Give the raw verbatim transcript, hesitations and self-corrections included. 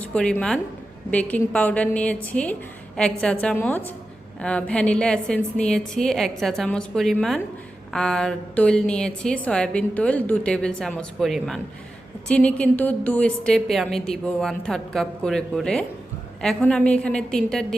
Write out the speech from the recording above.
পরিমাণ baking powder নিয়েছি, এক চা চামচ ভ্যানিলা এসেন্স নিয়েছি এক চা চামচ পরিমাণ, আর তৈল নিয়েছি সয়াবিন তৈল দু টেবিল চামচ পরিমাণ। চিনি কিন্তু দু স্টেপে আমি দিব one third cup করে করে। এখন আমি এখানে তিনটা।